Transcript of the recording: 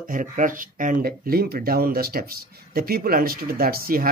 her crutch and limped down the steps. The people understood that she